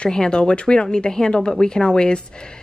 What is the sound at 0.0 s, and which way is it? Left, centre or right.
A woman's voice, left.